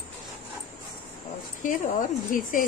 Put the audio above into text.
और फिर और घी से।